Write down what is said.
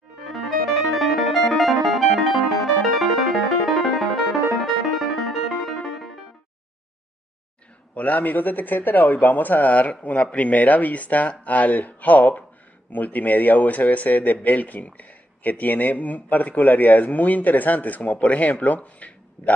Hola amigos de TechCetera, hoy vamos a dar una primera vista al Hub Multimedia USB-C de Belkin, que tiene particularidades muy interesantes, como por ejemplo, da